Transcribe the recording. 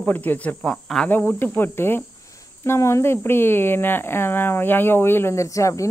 படுத்தி வச்சுருப்போம். அதை விட்டு போட்டு நம்ம வந்து இப்படி ஐயோ வெயில் வந்துருச்சு அப்படின்னு.